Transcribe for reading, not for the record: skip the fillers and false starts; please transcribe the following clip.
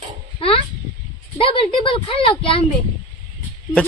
हा, डबल टिबल खाल्लो की आंबे.